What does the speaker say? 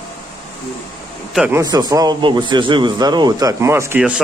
Так, ну все, слава богу, все живы, здоровы. Так, маски я